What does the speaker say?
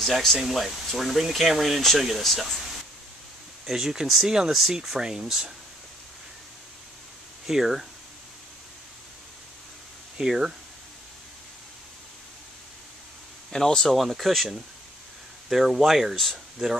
Exact same way. So we're going to bring the camera in and show you this stuff. As you can see on the seat frames, here, here, and also on the cushion, there are wires that are